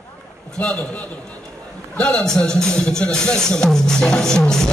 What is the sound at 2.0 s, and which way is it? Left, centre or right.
Music, centre.